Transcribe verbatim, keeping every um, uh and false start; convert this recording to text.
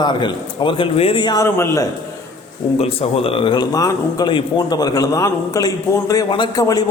அவர்கள் வேறு யாரும் அல்ல, உங்கள் சகோதரர்கள் தான், உங்களை போன்றவர்கள் தான், உங்களை போன்றே வணக்க வழிபாடு.